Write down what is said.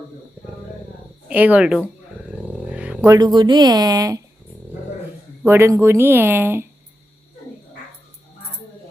ए गोल्डू, गोल्डू गुनी आहे, गोल्डन गुनी आहे.